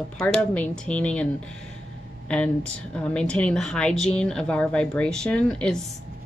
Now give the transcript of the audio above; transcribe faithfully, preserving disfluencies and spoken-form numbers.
Part of maintaining and, and, uh, maintaining the hygiene of our vibration is